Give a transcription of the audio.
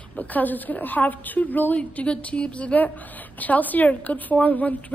Because it's going to have two really good teams in it. Chelsea are in good form, won 3.